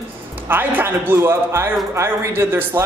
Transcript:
I kind of blew up. I redid their slide.